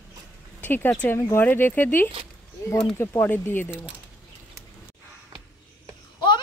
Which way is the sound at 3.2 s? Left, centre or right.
Left.